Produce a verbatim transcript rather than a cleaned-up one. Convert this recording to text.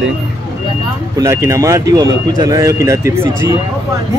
Kuna kina Madi wamekuja nayo, kina Tipsy Gee.